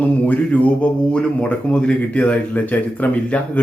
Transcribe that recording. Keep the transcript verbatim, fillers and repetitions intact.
ഒരു രൂപ പോലും മുടക്കുമുതൽ കിട്ടിയതായിട്ടുള്ള ചരിത്രമില്ല.